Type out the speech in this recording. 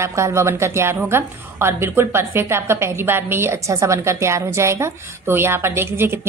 आपका हलवा बनकर तैयार होगा और बिल्कुल परफेक्ट आपका पहली बार में ही अच्छा सा बनकर तैयार हो जाएगा। तो यहाँ पर देख लीजिए कितनी।